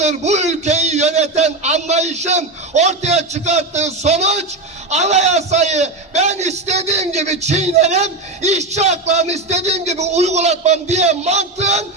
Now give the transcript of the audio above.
Bu ülkeyi yöneten anlayışın ortaya çıkarttığı sonuç, anayasayı ben istediğim gibi çiğnerim, işçi haklarını istediğim gibi uygulatmam diye mantığın.